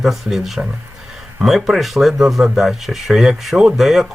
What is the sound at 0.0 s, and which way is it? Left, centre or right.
Speech, centre.